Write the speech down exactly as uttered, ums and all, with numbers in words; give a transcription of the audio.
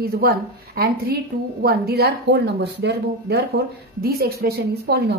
Is one and three, two, one. These are whole numbers. Therefore, therefore this expression is polynomial.